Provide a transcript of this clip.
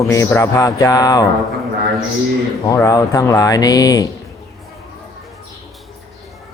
มีพระภาคเจ้า เราทั้งหลายนี้ ของเราทั้งหลายนี้